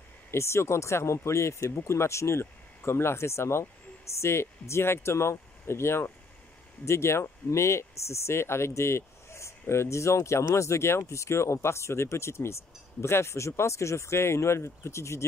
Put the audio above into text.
Et si au contraire Montpellier fait beaucoup de matchs nuls, comme là récemment, c'est directement eh bien, des gains, mais c'est avec des... disons qu'il y a moins de gains puisqu'on part sur des petites mises. Bref, je pense que je ferai une nouvelle petite vidéo.